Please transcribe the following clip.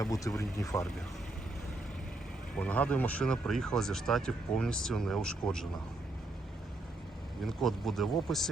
Бути в рідній фарбі. Бо, нагадую, машина приїхала зі Штатів повністю неушкоджена. VIN-код буде в описі.